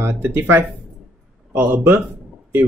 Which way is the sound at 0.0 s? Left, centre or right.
Right.